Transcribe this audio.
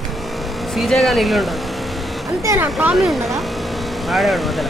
CJ కానీ ఇల్లు ఉంటుంది. అంతేనా? టామీ ఉండదా? ఆడేవాడు మధ్యలో.